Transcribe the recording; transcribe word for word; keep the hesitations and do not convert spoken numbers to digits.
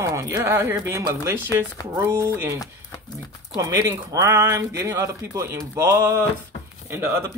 You're out here being malicious, cruel, and committing crimes, getting other people involved, and the other people.